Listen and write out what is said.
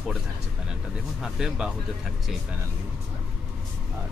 পরে থাকছে প্যানেলটা, দেখুন হাতে বাহুতে থাকছে এই প্যানেলগুলো। আর